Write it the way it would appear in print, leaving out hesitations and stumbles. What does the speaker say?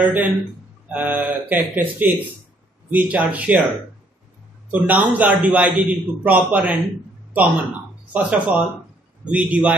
Certain characteristics which are shared. So nouns are divided into proper and common nouns. First of all, we divide.